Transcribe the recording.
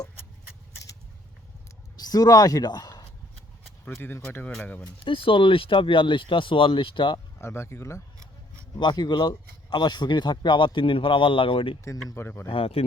84টা। প্রতিদিন কয়টা করে লাগাবেন? এই 40টা, 42টা, 44টা। আর বাকিগুলো? বাকিগুলো আবার শুকিয়ে থাকবে, আবার 3 দিন পর আবার লাগাবো এটি। 3 দিন পরে পরে? হ্যাঁ, 3।